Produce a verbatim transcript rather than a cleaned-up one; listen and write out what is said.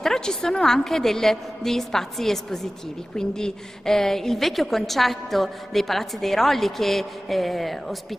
Ci sono anche delle, degli spazi espositivi, quindi eh, il vecchio concetto dei Palazzi dei Rolli che eh, ospitava